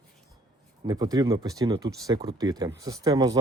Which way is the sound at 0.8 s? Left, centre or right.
Centre.